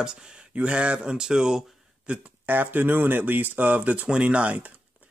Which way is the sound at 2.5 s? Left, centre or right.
Right.